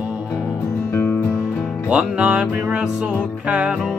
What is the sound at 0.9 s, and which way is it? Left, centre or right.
Music, left.